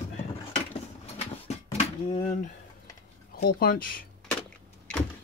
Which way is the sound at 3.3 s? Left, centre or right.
Left.